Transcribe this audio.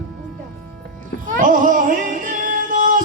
ಊಟ. ಆಹಾ.